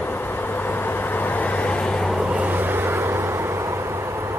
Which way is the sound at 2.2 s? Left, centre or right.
Right.